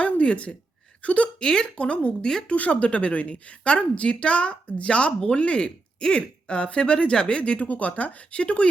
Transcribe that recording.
দিয়েছে। শুধু এর কোনো মুখ দিয়ে টু শব্দটা বেরোয়নি। কারণ যেটা যা বললে এর ফেভারে যাবে যেটুকু কথা সেটুকুই।